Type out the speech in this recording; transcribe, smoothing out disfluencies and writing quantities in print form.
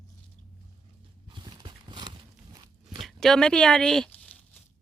เจอไหมพี่อารี?